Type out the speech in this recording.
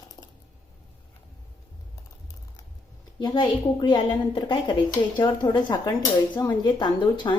याला एक उकळी आल्यानंतर काय करायचं, याच्यावर थोडं झाकण ठेवायचं, म्हणजे तांदूळ छान.